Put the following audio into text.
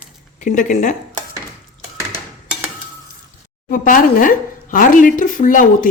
கிண்ட கிண்ட. இப்போ பாருங்கள், 1/2 லிட்டர் ஃபுல்லாக ஊற்றி.